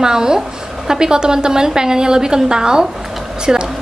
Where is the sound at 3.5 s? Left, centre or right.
Centre.